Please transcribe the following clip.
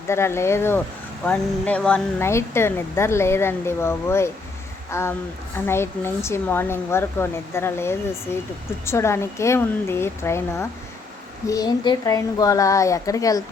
నిద్ర లేదు. One night నిద్ర లేదండి బాబోయ్. నైట్ నుంచి మార్నింగ్ వరకు నిద్ర లేదు. సీటు కూర్చోడానికే ఉంది ట్రైన్. ఏంటి ట్రైన్ గోల, ఎక్కడికి వెళ్తుంది?